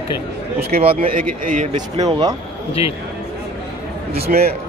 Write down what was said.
उसके बाद में एक ये डिस्प्ले होगा जी, जिसमें।